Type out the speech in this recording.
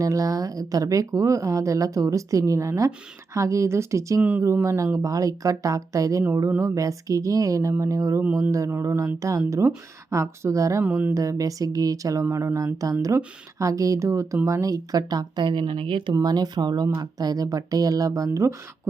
ಎಲ್ಲ ತರಬೇಕು, ಅದೆಲ್ಲ ತೋರಿಸ್ತೀನಿ ನಾನು. ಹಾಗೆ ಇದು ಸ್ಟಿಚಿಂಗ್ ರೂಮ ನಂಗೆ ಭಾಳ ಇಕ್ಕಟ್ಟು ಆಗ್ತಾಯಿದೆ. ನೋಡೋಣ, ಬ್ಯಾಸ್ಗಿಗೆ ನಮ್ಮ ಮನೆಯವರು ಮುಂದೆ ನೋಡೋಣ ಅಂತ ಅಂದರು, ಹಾಕ್ಸುದಾರ ಮುಂದೆ ಬೇಸಿಗೆ ಚಲೋ ಮಾಡೋಣ ಅಂತ ಅಂದರು. ಹಾಗೆ ಇದು ತುಂಬಾ ಇಕ್ಕಟ್ಟು ಆಗ್ತಾಯಿದೆ ನನಗೆ, ತುಂಬಾ ಪ್ರಾಬ್ಲಮ್ ಆಗ್ತಾಯಿದೆ. ಬಟ್ಟೆ ಎಲ್ಲ ಬಂದರು.